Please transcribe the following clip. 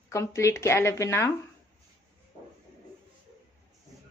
ᱠᱚᱢᱯᱞᱤᱴ ᱠᱮᱜᱼᱟ ᱞᱮ ᱵᱮᱱᱟᱣ᱾